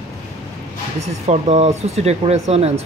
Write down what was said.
This is for the sushi decoration and